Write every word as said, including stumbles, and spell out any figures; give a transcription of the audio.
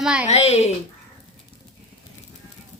Mai. Hey.